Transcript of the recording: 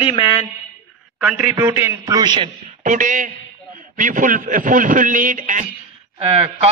Man contribute in pollution. Today we fulfill need and.